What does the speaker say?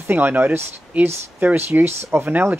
Thing I noticed is there is use of analogy.